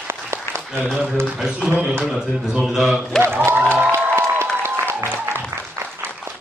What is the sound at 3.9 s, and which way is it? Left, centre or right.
Applause, right.